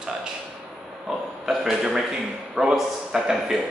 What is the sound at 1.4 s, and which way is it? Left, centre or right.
A man's voice, centre.